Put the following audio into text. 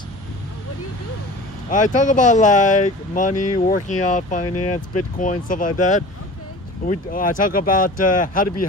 What do you do? I talk about like money, working out, finance, Bitcoin, stuff like that. Okay. I talk about how to be